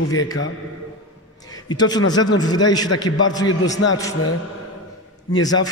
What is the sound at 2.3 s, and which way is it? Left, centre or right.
A man's voice, centre.